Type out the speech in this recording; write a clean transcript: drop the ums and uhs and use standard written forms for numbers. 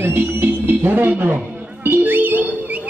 You don't know.